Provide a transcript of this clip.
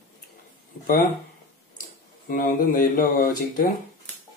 இப்போ நான் வந்து இந்த எல்லோவை வச்சுக்கிட்டு.